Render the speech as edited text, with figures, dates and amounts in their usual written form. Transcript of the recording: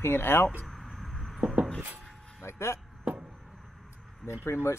Pin out like that. And then pretty much